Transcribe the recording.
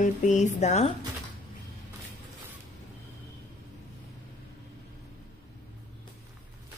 Piece தான்.